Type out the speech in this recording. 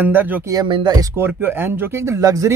अंदर, जो कि है महिंद्रा स्कॉर्पियो एन, जो कि एक लग्जरी।